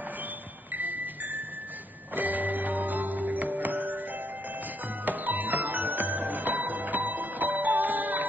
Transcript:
(no speech)